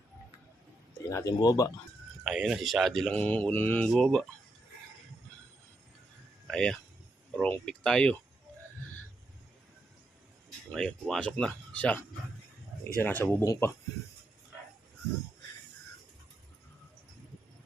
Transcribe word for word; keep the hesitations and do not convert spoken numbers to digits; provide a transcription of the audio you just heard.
Tayo natin bumaba. Ayan na, si Sadi lang unang bumaba. Ayan, wrong pick tayo. Ngayon, pumasok na. Isa. Isa nasa bubong pa.